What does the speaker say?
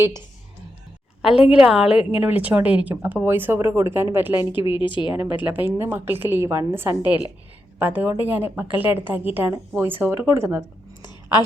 അല്ലെങ്കിൽ ആൾ ഇങ്ങനെ വിളിച്ചുകൊണ്ടേയിരിക്കും. അപ്പോൾ വോയിസ് ഓവർ കൊടുക്കാനും പറ്റില്ല, എനിക്ക് വീഡിയോ ചെയ്യാനും പറ്റില്ല. അപ്പോൾ ഇന്ന് മക്കൾക്ക് ലീവാണ്, ഇന്ന് സൺഡേ അല്ലേ. അപ്പോൾ അതുകൊണ്ട് ഞാൻ മക്കളുടെ അടുത്താക്കിയിട്ടാണ് വോയിസ് ഓവർ കൊടുക്കുന്നത്.